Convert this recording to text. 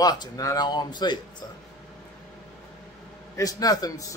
Watching, and I don't want them to see it. So it's nothing.